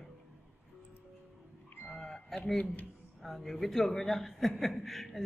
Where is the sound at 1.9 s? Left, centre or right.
Centre.